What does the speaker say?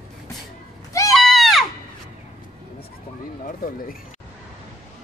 ماسك التمرين النهارده ولا إيه؟